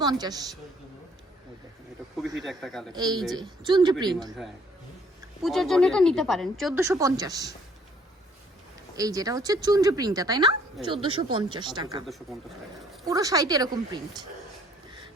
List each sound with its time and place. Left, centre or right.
0.0 s a woman's voice: centre
2.2 s a woman's voice: centre
2.9 s a woman's voice: centre
5.4 s a woman's voice: centre
6.7 s a woman's voice: centre
9.0 s a woman's voice: centre
13.1 s a woman's voice: centre